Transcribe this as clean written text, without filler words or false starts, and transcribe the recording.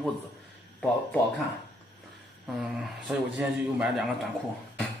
裤子，不好看。所以我今天就又买两个短裤。